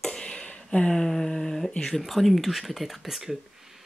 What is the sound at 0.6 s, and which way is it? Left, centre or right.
Speech, left.